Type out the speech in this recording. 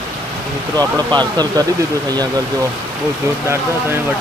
મિત્રો, આપણે પાર્સલ કરી દીધું છે અહીંયા આગળ. જો, બહુ જોરદાર છે. તમે.